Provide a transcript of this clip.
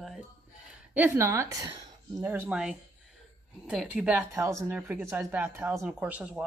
But if not, there's my two bath towels in there, pretty good sized bath towels, and of course there's water.